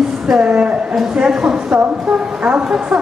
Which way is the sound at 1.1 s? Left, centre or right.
Centre.